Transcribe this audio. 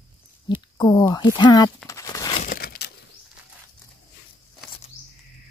เห็ดกอ เห็ดหาด